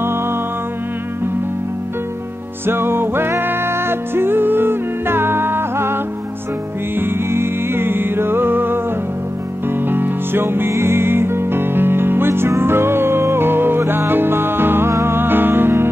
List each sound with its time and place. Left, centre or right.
2.6 s music: right
7.0 s music: right